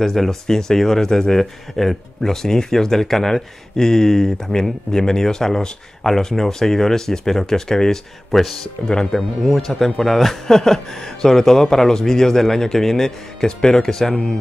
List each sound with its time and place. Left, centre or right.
0.0 s speech: centre
8.9 s speech: centre
9.4 s speech: centre